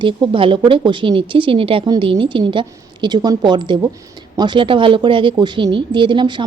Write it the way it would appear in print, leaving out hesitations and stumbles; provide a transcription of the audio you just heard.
দিয়ে খুব ভালো করে কষিয়ে নিচ্ছি। চিনিটা এখন দিইনি, চিনিটা কিছুক্ষণ পর দেবো। মশলাটা ভালো করে আগে কষিয়ে নিই। দিয়ে দিলাম।